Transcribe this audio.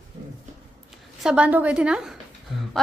सब बंद हो गई थी ना।